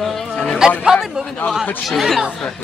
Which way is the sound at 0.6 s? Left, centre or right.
Centre.